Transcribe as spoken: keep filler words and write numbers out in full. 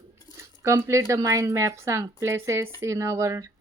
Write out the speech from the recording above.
Complete the mind map सांग. Places in our.